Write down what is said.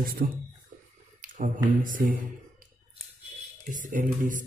दोस्तों अब हम इसे इस LED।